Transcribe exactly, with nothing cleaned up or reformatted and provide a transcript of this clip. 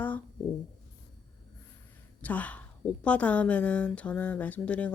오. 자, 오파 다음에는 저는 말씀드린